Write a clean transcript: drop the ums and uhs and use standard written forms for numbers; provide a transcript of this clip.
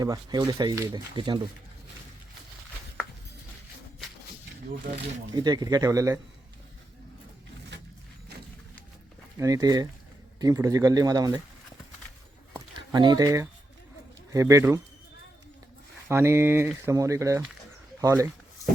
हे बा, एवढी साईज आहे इथे किचन रूम. इथे खिडक्या ठेवलेल्या आहेत आणि इथे 3 फुटाची गल्ली मधामध्ये आणि इथे हे बेडरूम आणि समोर इकडे हॉल आहे.